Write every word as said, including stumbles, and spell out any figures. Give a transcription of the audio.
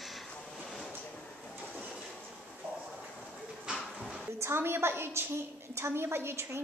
Tell me about your cha- Tell me about your training.